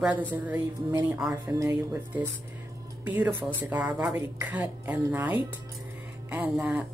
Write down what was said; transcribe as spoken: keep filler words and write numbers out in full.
Brothers, I believe many are familiar with this beautiful cigar. I've already cut and light, and uh,